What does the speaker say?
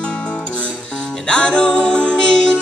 And I don't need